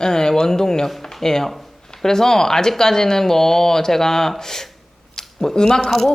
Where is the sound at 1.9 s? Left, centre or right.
Centre.